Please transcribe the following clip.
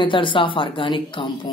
Methods of organic compound.